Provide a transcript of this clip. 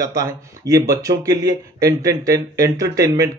जाता है। ये बच्चों के लिए एंटरटेनमेंट।